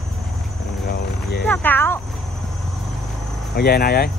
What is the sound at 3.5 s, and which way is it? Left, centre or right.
Speech, left.